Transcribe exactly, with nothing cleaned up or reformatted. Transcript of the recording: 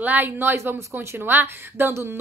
Lá e nós vamos continuar dando.